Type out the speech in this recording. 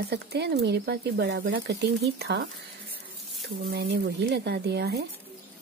सकते हैं। तो मेरे पास ये बड़ा बड़ा कटिंग ही था तो मैंने वही लगा दिया है।